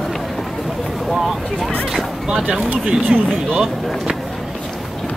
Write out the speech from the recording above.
麻将5岁9岁多。